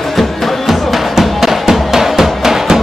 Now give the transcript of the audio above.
(no speech)